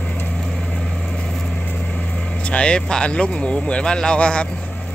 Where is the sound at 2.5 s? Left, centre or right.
Centre.